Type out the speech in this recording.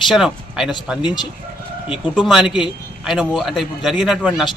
తక్షణం ఆయన స్పందించి ఈ కుటుంబానికి ఆయన అంటే ఇప్పుడు జరిగినటువంటి నష్టం.